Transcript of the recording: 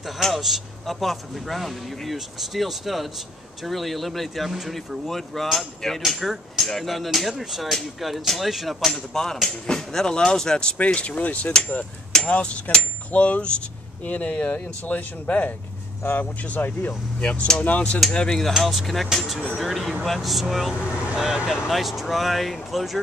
The house up off of the ground, and you've used steel studs to really eliminate the opportunity for wood rot and decay to occur. Exactly. And then on the other side, you've got insulation up onto the bottom. And that allows that space to really say that the house is kind of closed in a insulation bag, which is ideal. Yep. So now instead of having the house connected to a dirty, wet soil, I've got a nice dry enclosure.